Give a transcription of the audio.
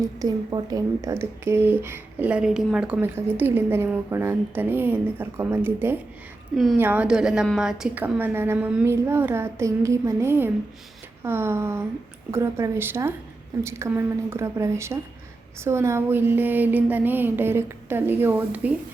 ಇತ್ತು ಇಂಪಾರ್ಟೆಂಟ್, ಅದಕ್ಕೆ ಎಲ್ಲ ರೆಡಿ ಮಾಡ್ಕೊಬೇಕಾಗಿತ್ತು. ಇಲ್ಲಿಂದನೇ ಹೋಗೋಣ ಅಂತಲೇ ಕರ್ಕೊಂಬಂದಿದ್ದೆ. ಯಾವುದು ಅಲ್ಲ, ನಮ್ಮ ಚಿಕ್ಕಮ್ಮನ, ನಮ್ಮ ಮಮ್ಮಿ ಇಲ್ವ, ಅವರ ತಂಗಿ ಮನೆ ಗೃಹ ಪ್ರವೇಶ, ನಮ್ಮ ಚಿಕ್ಕಮ್ಮನ ಮನೆ ಗೃಹ ಪ್ರವೇಶ. ಸೊ ನಾವು ಇಲ್ಲಿಂದನೇ ಡೈರೆಕ್ಟ್ ಅಲ್ಲಿಗೆ ಹೋದ್ವಿ.